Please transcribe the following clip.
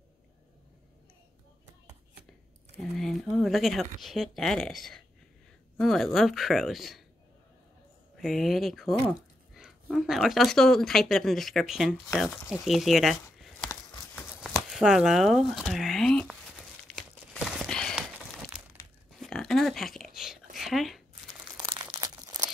And then, oh, look at how cute that is. Oh, I love crows. Pretty cool. Well, that works. I'll still type it up in the description, so it's easier to follow. All right. Got another package. Okay.